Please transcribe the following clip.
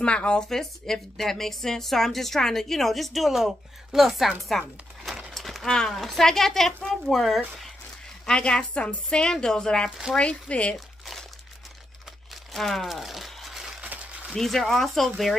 My office, if that makes sense. So I'm just trying to, you know, just do a little something, something. So I got that for work. I got some sandals that I pray fit. These are also very